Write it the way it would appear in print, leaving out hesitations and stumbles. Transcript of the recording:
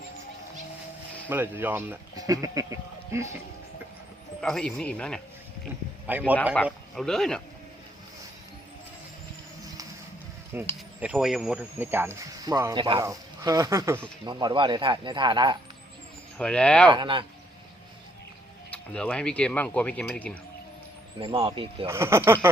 เมื่อไหร่จะยอมเนี่ย เอาให้อิ่มนี่อิ่มแล้วเนี่ย ไปหมด กินล้างปาก ไปหมด เอาเลยเนี่ย ในถ้วยยังหมดในจาน มา ในถาด เรา นอนหมดว่าในถาดนะ พอแล้ว ถาดนะ เหลือไว้ให้พี่เกมบ้างกลัวพี่เกมไม่ได้กิน ในหม้อพี่เกลือไว้